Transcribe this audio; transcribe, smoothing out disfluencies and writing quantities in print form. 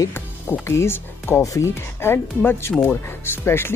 Cookies, coffee and much more. Specially.